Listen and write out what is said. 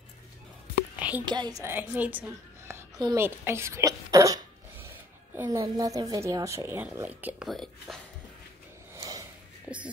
Hey guys, I made some homemade ice cream. In another video, I'll show you how to make it, but this is.